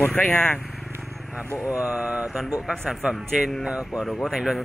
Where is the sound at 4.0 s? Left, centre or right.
Centre.